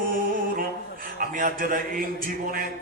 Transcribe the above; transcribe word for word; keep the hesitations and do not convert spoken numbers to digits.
আমি আজরাইল জীবনে।